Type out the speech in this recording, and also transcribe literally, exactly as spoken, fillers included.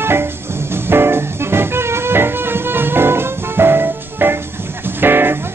(no speech)